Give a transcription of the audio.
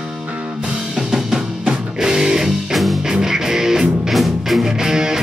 (no speech)